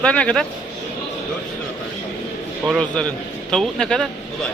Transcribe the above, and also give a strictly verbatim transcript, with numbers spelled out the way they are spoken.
Ne kadar? dört yüz lira tane. Horozların. Tavuk ne kadar?